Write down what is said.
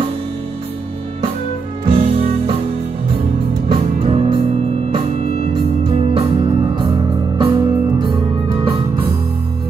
(no speech)